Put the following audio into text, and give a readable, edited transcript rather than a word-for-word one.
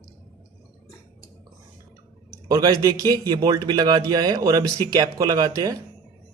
और गाइस देखिए ये बोल्ट भी लगा दिया है और अब इसकी कैप को लगाते हैं।